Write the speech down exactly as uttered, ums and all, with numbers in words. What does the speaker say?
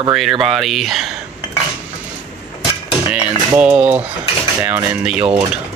Carburetor body and the bowl down in the old